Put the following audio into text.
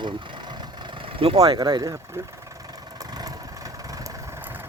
ผม ยกอ้อยก็ได้เด้อครับ